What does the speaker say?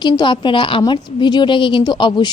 কিন্তু আপনারা আমার ভিডিওটাকে কিন্তু অবশ্যই।